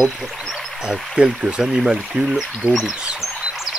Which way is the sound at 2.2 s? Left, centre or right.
Centre.